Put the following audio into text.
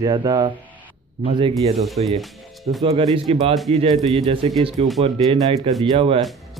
ज़्यादा मज़े की है दोस्तों ये। दोस्तों अगर इसकी बात की जाए तो ये जैसे कि इसके ऊपर डे नाइट का दिया हुआ है।